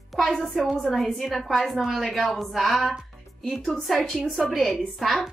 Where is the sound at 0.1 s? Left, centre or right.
Centre.